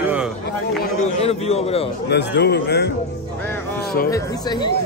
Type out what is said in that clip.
I want to do an interview over there. Let's do it, man. Man, he said he.